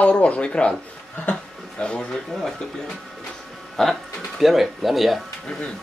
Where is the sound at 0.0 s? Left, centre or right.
Left.